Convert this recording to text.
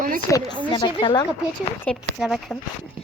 Tepkisine bakalım. Kapıya çevir. Tepkisine bakın.